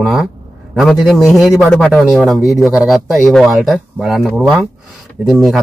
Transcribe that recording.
වුණා. නමුත් ඉතින් මෙහෙදි බඩු පටවන ඒවා නම් වීඩියෝ කරගත්තා. ඒව ඔයාලට බලන්න පුළුවන්. ඉතින් මේ.